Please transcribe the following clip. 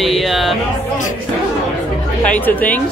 The painted things.